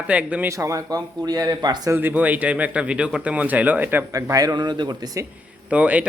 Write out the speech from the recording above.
হাতে একদমই সময় কম, কুরিয়ারে পার্সেল দিব, এই টাইমে একটা ভিডিও করতে মন চাইলো, এটা এক ভাইয়ের অনুরোধ করতেছি। তো এটা।